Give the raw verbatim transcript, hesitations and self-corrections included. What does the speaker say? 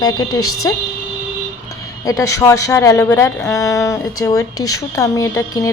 Packet এসছে। এটা শসা আর অ্যালোভেরার হচ্ছে ওয়েট টিস্যু। তো আমি এটা কিনে।